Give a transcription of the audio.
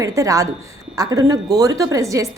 పెడితే రాదు, అక్కడున్న గోరుతో ప్రెస్ చేస్తే.